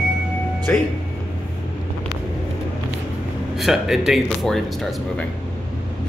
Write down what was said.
See? It dings before it even starts moving.